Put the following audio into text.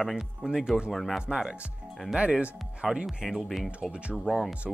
Having when they go to learn mathematics, and that is, how do you handle being told that you're wrong so